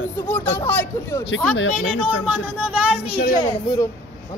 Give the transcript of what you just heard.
Buradan haykırıyoruz. Çekim de yapmayın Akbelen lütfen. Ormanı'nı Siz dışarıya vermeyeceğiz. alalım, buyurun.